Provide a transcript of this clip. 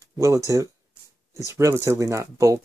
It's relatively not bulky.